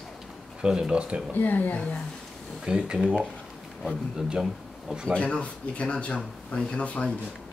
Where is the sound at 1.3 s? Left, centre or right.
Left.